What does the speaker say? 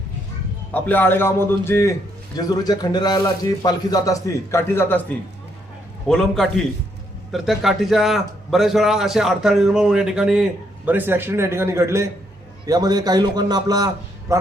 आपल्या आळेगावमधून जी जेजुरीच्या खंडेरायाला जी पालखी जात असती, काठी जात असती, होलम काठी, तर त्या काठीच्या बऱ्याच वेळा असे अडथळे निर्माण होऊन या ठिकाणी बरेचसे ॲक्सिडेंट या ठिकाणी घडले. यामध्ये काही लोकांना आपला प्राण.